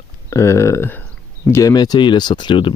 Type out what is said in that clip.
GMT ile satılıyordu.